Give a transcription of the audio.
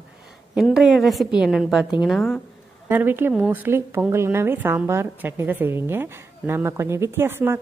இன்றைய ரெசிபி என்னென்னு பார்த்தீங்கன்னா, எல்லார் வீட்லேயும் மோஸ்ட்லி பொங்கல்னாவே சாம்பார் சட்னி தான் செய்வீங்க. நம்ம கொஞ்சம் வித்தியாசமாக.